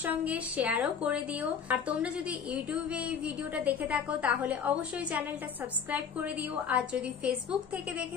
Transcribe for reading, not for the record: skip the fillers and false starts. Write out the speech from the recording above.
সঙ্গে শেয়ারও করে দিও। আর তোমরা যদি ইউটিউবে এই ভিডিওটা দেখে থাকো তাহলে অবশ্যই চ্যানেলটা সাবস্ক্রাইব করে দিও। আর যদি ফেসবুক থেকে দেখে